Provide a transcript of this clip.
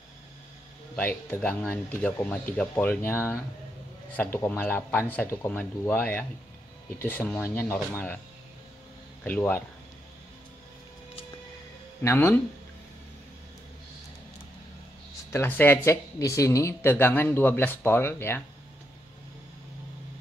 Baik tegangan 3,3 voltnya, 1,8, 1,2 ya, itu semuanya normal keluar. Namun setelah saya cek di sini tegangan 12 volt ya.